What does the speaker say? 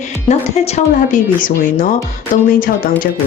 နောက်ထပ်6လပြည့်ပြီဆိုရင်တော့3,600,000ကျပ်ကို